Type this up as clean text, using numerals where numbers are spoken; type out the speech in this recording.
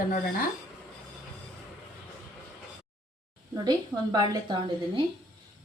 ನೋಡೋಣ. ನೋಡಿ, ಒಂದು ಬಾಣಲೆ ತೊಗೊಂಡಿದ್ದೀನಿ.